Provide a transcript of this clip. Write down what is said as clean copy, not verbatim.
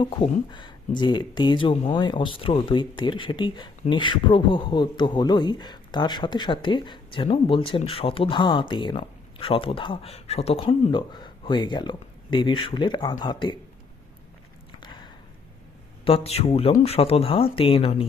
রকম যে তেজময় অস্ত্র দৈত্যের, সেটি নিষ্প্রভ তো হলোই, তার সাথে সাথে যেন বলছেন শতধা তেন, শতধা শতখণ্ড হয়ে গেল দেবীর শূলের আঘাতে। তৎশূলং শতধা তেন।